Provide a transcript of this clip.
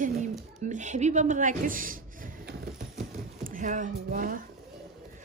من الحبيبة مراكش، ها هو.